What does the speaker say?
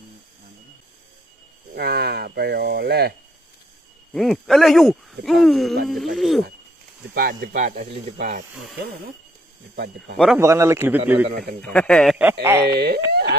Ngapa ya oleh? Ele yu. Jepat, jepat, jepat, jepat. Jepat, jepat, asli jepat. Jepat, jepat. Orang bukan lagi glibik-glibik.